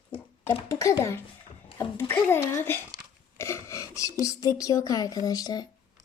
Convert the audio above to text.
Ya bu kadar. Ya bu kadar abi. Şu üstteki yok arkadaşlar.